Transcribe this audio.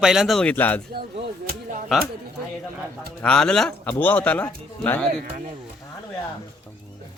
पहिल्यांदा बघितला आज. हा हा आलेला, हा बुवा होता ना? नाही.